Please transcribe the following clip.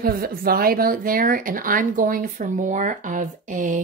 Of vibe out there, and I'm going for more of a